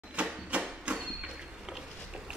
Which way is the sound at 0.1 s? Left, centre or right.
Right.